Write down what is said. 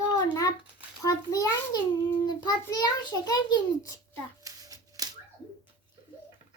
Sonra patlayan şeker yine çıktı.